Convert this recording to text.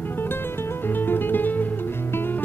(no speech)